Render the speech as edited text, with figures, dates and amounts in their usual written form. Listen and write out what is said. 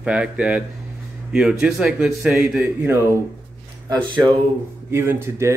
Fact that, you know, just like let's say that, you know, a show even today.